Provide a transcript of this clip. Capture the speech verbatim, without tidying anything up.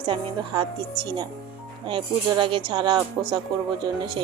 আমি কিন্তু হাত দিচ্ছি না, পুজোর আগে ঝাড়া পোছা করবো জন্য সেই।